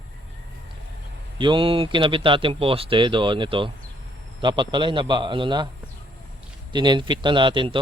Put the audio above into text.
Yung kinabit natin poste doon, ito, dapat pala ano na, 10 feet na natin to.